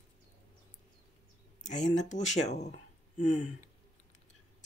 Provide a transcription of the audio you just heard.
Ayan na po siya, oh.